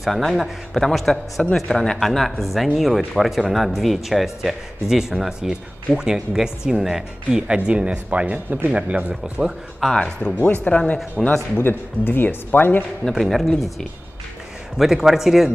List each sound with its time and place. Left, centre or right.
0.0 s speech: centre
1.4 s speech: centre; by 9.5 s right
9.9 s speech: centre
10.4 s speech: left
11.2 s speech: centre
11.5 s speech: left
13.1 s speech: centre